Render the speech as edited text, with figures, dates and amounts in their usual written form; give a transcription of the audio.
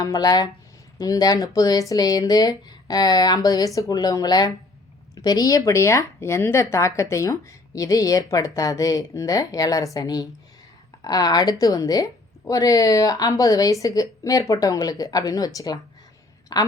நம்மளை இந்த 30 வயசுலேருந்து 50 வயசுக்குள்ளவங்களை பெரியபடியாக எந்த தாக்கத்தையும் இது ஏற்படுத்தாது இந்த ஏழரை சனி. அடுத்து வந்து ஒரு 50 வயசுக்கு மேற்பட்டவங்களுக்கு அப்படின்னு வச்சுக்கலாம்.